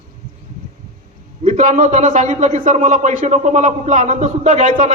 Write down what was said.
मित्रांनो, त्यांना सांगितलं की सर, मला पैसे नको, मला कुठला आनंद सुद्धा घ्यायचा नाही.